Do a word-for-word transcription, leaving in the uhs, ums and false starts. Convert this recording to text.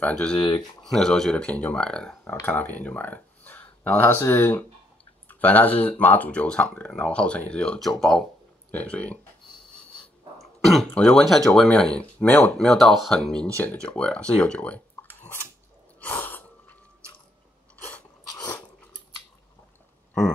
反正就是那个时候觉得便宜就买了，然后看它便宜就买了。然后它是，反正它是马祖酒厂的，然后号称也是有酒包，对，所以我觉得闻起来酒味没有没有没有到很明显的酒味啊，是有酒味。嗯。